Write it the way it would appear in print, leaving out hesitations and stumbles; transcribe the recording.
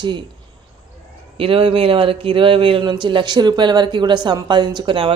20,000 వరకు, 20,000 నుంచి 1,00,000 రూపాయల వరకు కూడా సంపాదించుకునే.